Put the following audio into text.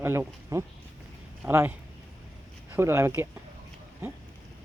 อะไรลูกหึ อะไร พูดอะไรเมื่อกี้ ฮะ?